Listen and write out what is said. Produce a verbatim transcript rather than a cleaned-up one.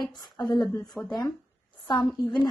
Available for them. Some even